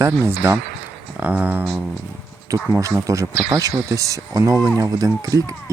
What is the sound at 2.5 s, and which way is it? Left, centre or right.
Speech, right.